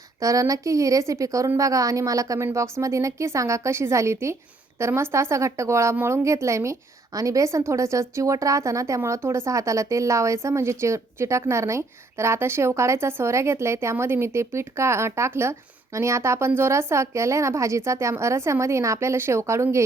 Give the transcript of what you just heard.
तर नक्की ही रेसिपी करून बघा आणि मला कमेंट बॉक्समध्ये नक्की सांगा कशी झाली ती. तर मस्त असा घट्ट गोळा मळून घेतला आहे मी आणि बेसन थोडंसं चिवट राहतं ना, त्यामुळं थोडंसं हाताला तेल लावायचं म्हणजे चिटकणार नाही. तर आता शेव काढायचा सोऱ्या घेतला आहे, त्यामध्ये मी ते पीठ टाकलं आणि आता आपण जो रस्सा केला आहे ना भाजीचा, त्या रस्स्यामध्ये ना आपल्याला शेव काढून घ्यायची.